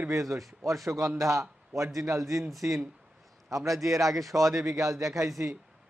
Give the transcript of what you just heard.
ভেষজ, ashwagandha, original ginseng, আমরা যে এর আগে সহদেবী গাছ দেখাইছি।